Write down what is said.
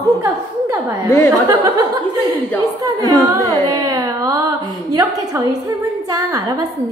호가 후인가 봐요. 네, 맞아요. 비슷하게 들리죠? 비슷하네요. 네. 네. 이렇게 저희 세 문장 알아봤습니다.